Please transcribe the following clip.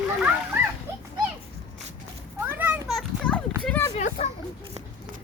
Allah gitti. Oradan baktım. Şurada.